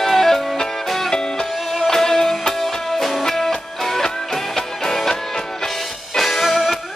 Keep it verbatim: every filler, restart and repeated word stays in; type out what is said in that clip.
(no speech)